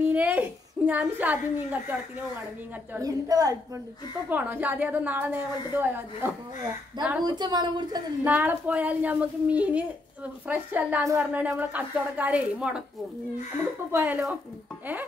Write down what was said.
മീനെ ഞാൻ ഷാദി മീൻ കച്ചവടത്തിന് പോവാണ്. മീൻ കച്ചവടത്തിന് ഇപ്പൊ പോണോ ഷാദി? അതോ നാളെ നേരം വെളുത്തിട്ട് പോയാൽ മതിയോ? നാളെ പോയാലും ഞമ്മക്ക് മീന് ഫ്രഷ് അല്ല എന്ന് പറഞ്ഞാൽ നമ്മളെ കച്ചവടക്കാരെ മുടക്കും. നമുക്കിപ്പൊ പോയാലോ?